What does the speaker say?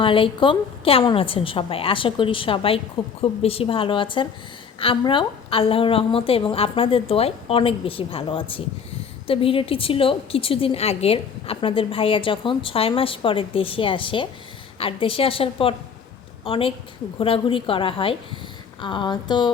আলাইকুম। কেমন আছেন সবাই? আশা করি সবাই খুব খুব বেশি ভালো আছেন। আমরাও আল্লাহর রহমতে এবং আপনাদের দোয়ায় অনেক বেশি ভালো আছি। তো ভিডিওটি ছিল কিছুদিন আগের, আপনাদের ভাইয়া যখন 6 মাস পরে দেশে আসে, আর দেশে আসার পর অনেক ঘোরাঘুরি করা হয়। তো।